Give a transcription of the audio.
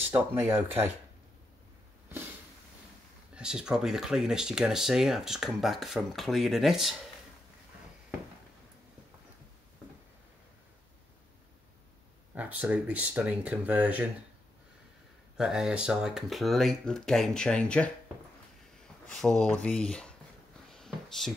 Stop me okay. This is probably the cleanest you're going to see. I've just come back from cleaning it. Absolutely stunning conversion. That ASI, complete game changer for the Super.